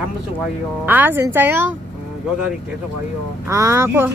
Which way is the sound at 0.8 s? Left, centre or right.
Centre.